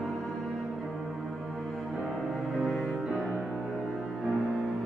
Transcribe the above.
(no speech)